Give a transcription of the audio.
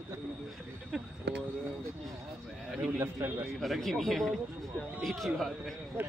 और left side फर्क ही नहीं है, एक ही बात है।